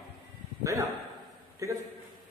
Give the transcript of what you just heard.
তাই না? ঠিক আছে।